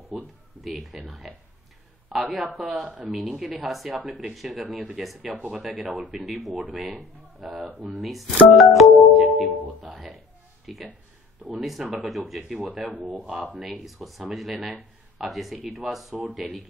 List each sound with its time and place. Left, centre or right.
0.1 s a sound: centre
0.6 s speech: centre
2.8 s speech: centre
3.1 s speech: centre
9.8 s music: centre
10.7 s speech: centre